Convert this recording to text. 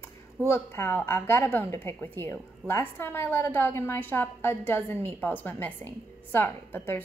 Look, pal, I've got a bone to pick with you. Last time I let a dog in my shop, a dozen meatballs went missing. Sorry, but there's